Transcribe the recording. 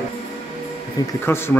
I think the customer